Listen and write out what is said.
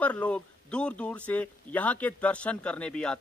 पर लोग दूर दूर से यहाँ के दर्शन करने भी आते।